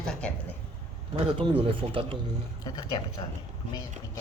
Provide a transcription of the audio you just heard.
เธอแกะไปเลย ไม่เธอต้องอยู่ในโฟกัสตรงนี้ แล้วเธอแกะไปก่อนเลยไม่แกะ.